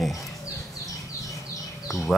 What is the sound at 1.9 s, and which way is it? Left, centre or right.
Speech, left.